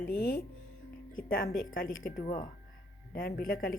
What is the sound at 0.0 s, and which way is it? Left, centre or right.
Speech, left.